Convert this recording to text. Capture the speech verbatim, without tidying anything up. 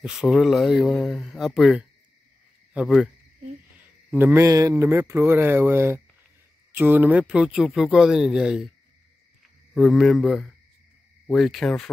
Fo la yi ma ape ape neme neme plo ra we chu neme plo chu plo ko de ni. Remember where you came from.